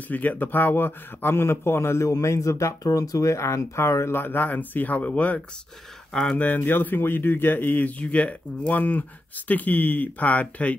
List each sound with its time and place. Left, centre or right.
0.1 s speech: left
4.2 s speech: left
8.0 s speech: left